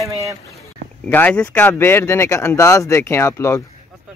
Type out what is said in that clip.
Guys इसका बेर देने का अंदाज देखें आप लोग।